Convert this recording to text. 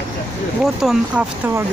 Вот он, автовокзал.